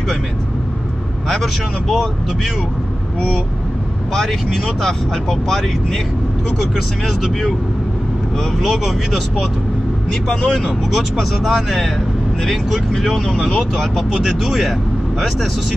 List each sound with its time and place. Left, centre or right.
1.3 s speech: centre
4.1 s speech: centre
8.5 s speech: centre
10.6 s speech: centre
13.0 s speech: centre